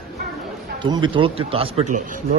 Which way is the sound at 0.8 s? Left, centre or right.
Centre.